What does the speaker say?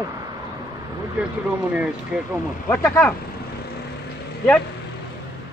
Wataka. Yes.